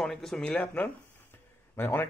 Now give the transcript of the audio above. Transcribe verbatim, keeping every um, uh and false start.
অনেক কিছু মিলে আপনার মানে অনেক।